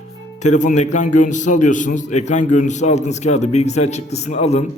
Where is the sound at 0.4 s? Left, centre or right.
Left.